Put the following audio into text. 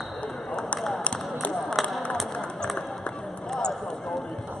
Please call that.